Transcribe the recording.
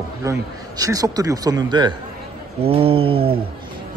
이런 실속들이 없었는데, 오.